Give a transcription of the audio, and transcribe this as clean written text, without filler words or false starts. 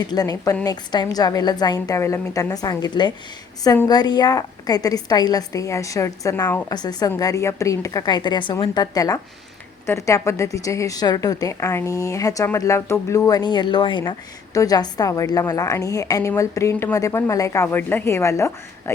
घेतलं नाही, पण नेक्स्ट टाईम ज्यावेळेला जाईन त्यावेळेला मी त्यांना सांगितलं आहे. संगारिया काहीतरी स्टाईल असते या शर्टचं नाव, असं संगारिया प्रिंट का काहीतरी असं म्हणतात त्याला. तर त्या पद्धतीचे हे शर्ट होते आणि ह्याच्यामधला तो ब्लू आणि येल्लो आहे ना, तो जास्त आवडला मला. आणि हे ॲनिमल प्रिंटमध्ये पण मला एक आवडलं हे वालं.